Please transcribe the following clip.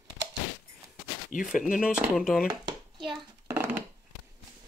You fit in the nose cone, darling? Yeah.